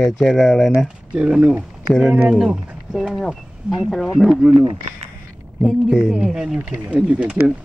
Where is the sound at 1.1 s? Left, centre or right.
Centre.